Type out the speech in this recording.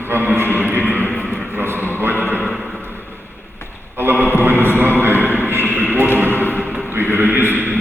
Коханого чоловіка, прекрасного батька. Але ми повинні знати, що той подвиг, той героїзм.